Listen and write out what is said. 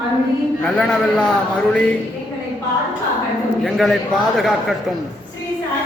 நல்லனவெல்லாம் அருளி எங்களை பாதுகாக்கட்டும். ஸ்ரீ.